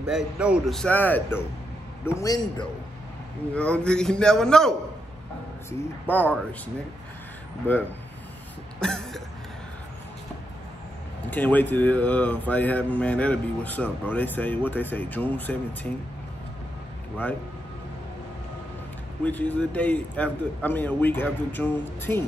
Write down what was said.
Back door, the side door, the window. You know, you never know. See, bars, nigga. But you can't wait till the fight happen, man. That'll be what's up, bro. They say, what they say, June 17th, right? Which is a day after, I mean, a week after Juneteenth.